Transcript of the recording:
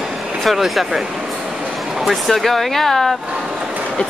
Totally separate. We're still going up. It's